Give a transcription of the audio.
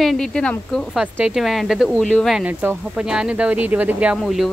വേണ്ടിയിട്ട് നമുക്ക് ഫസ്റ്റായിട്ട് വേണ്ടത് ഉലുവയാണ് കേട്ടോ. അപ്പോൾ ഞാനിതാ ഒരു 20 ഗ്രാം ഉലുവ.